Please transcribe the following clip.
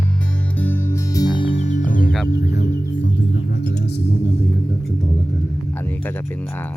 อันนี้ครับ นะครับฟังเพลงรักๆกันแล้วสมมติงานเพลงรักๆกันต่อแล้วกัน อันนี้ก็จะเป็น